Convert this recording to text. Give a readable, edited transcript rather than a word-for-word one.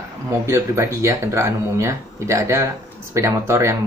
mobil pribadi ya, kendaraan umumnya, tidak ada sepeda motor yang.